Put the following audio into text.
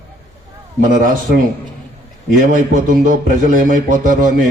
మన రాష్ట్రం ఏమైపోతుందో, ప్రజలు ఏమైపోతారో అని.